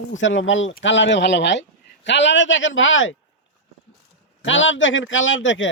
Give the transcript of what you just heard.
উচালো মাল কালারে ভালো ভাই, কালারে দেখেন ভাই, কালার দেখেন, কালার দেখেন।